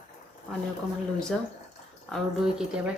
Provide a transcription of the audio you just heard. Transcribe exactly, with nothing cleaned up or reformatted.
পানী অকণমান লৈ যাওঁ। আৰু দৈ কেতিয়াবা।